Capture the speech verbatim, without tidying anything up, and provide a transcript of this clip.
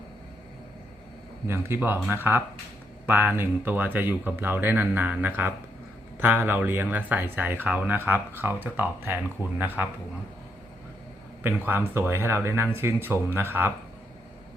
อย่างที่บอกนะครับ ปลาหนึ่งตัวจะอยู่กับเราได้นานๆนะครับ ถ้าเราเลี้ยงและใส่ใจเขานะครับ เขาจะตอบแทนคุณนะครับผม เป็นความสวยให้เราได้นั่งชื่นชมนะครับ